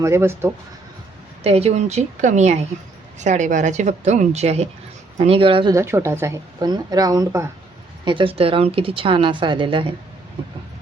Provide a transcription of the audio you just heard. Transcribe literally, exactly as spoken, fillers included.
बसतो. तर ह्याची उंची कमी आहे, साडेबाराची फक्त उंची आहे आणि गळासुद्धा छोटाच आहे. पण राऊंड पहा, ह्याचासुद्धा राऊंड किती छान असा आलेला आहे.